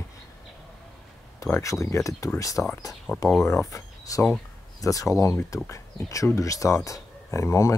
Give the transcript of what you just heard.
to actually get it to restart or power off. So that's how long it took. It should restart any moment.